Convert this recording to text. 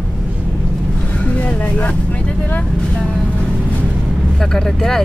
Mírala ya. Ah, métetela la carretera.